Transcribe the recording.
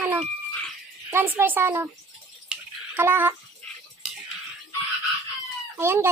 Ano, transfer sa ano, kalaha. Ayan guys.